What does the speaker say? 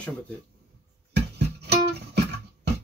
With it.